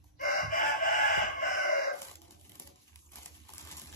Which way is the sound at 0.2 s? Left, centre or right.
Left.